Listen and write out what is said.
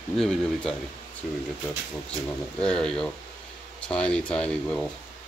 Really, really tiny. See if we can get that focusing on that. There you go. Tiny, tiny little.